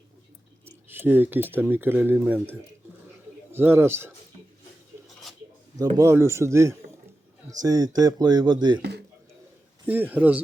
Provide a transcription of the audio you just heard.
Ще якісь там мікроелементи. Зараз добавлю сюди цієї теплої води. І